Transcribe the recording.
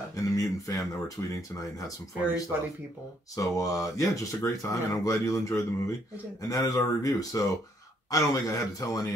In the Mutant fam that were tweeting tonight and had some funny stuff. Very funny people. So, yeah, just a great time, and I'm glad you enjoyed the movie. I did. And that is our review. So I don't think I had to tell any